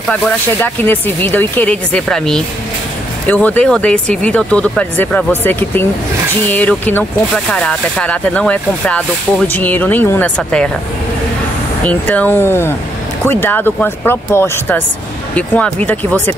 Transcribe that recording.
Pra agora chegar aqui nesse vídeo e querer dizer pra mim. Eu rodei, rodei esse vídeo todo pra dizer pra você que tem dinheiro que não compra caráter. Caráter não é comprado por dinheiro nenhum nessa terra. Então, cuidado com as propostas e com a vida que você